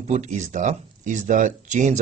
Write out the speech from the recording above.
Input is the change.